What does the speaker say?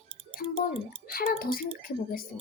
한번 하나 더 생각해 보겠어.